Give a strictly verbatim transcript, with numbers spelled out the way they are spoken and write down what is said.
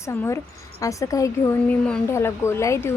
समोर असं काही घेऊन मी मोंढ्याला गोलाई देऊन.